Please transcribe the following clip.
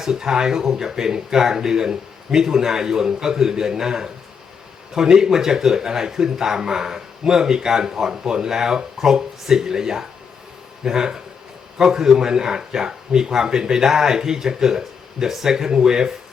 สุดท้ายก็คงจะเป็นกลางเดือนมิถุนายนก็คือเดือนหน้า คราวนี้มันจะเกิดอะไรขึ้นตามมา เมื่อมีการผ่อนปลนแล้วครบ 4 ระยะ นะฮะ ก็คือมันอาจจะมีความเป็นไปได้ที่จะเกิด the second wave.